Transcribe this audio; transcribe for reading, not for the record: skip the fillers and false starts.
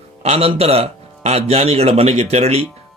ಆನಂತರ ಆ ಜ್ಞಾನಿಗಳ ಮನೆಗೆ ತೆರಳಿ.